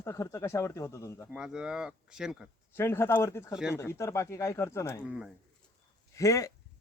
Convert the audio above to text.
खर्च कशावरती होतो तुमचा? माझं शेणखत. शेणखतावरतीच खर्च होतो, शेणखत. इतर बाकी काही खर्च नाही. नाही. हे.